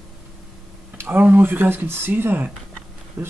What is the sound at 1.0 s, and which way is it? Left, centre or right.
Speech, right.